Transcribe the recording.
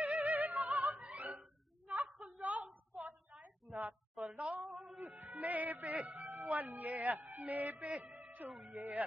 Not for long, Spotlight. Not for long. Maybe 1 year, maybe 2 years.